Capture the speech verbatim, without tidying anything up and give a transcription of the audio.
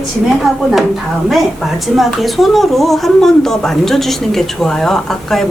진행하고 난 다음에 마지막에 손으로 한 번 더 만져주시는 게 좋아요. 아까.